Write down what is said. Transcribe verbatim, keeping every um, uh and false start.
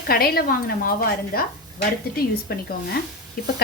கடையில் வாங்கின மாவாக இருந்தால் வறுத்துட்டு யூஸ் பண்ணிக்கோங்க. இப்போ.